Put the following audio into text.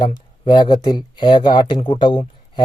വേഗത്തിൽ ഏക ആട്ടിൻകൂട്ടവും.